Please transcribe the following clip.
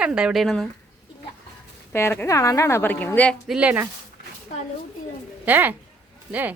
കണ്ട എവിടെയാണെന്ന്? പേരക്ക കാണാണ്ടാണോ പറിക്കണത്? ദേ ഇതില്ലേനാ? ഏ ദേ.